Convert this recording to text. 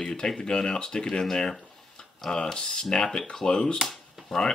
You take the gun out, stick it in there, snap it closed, right?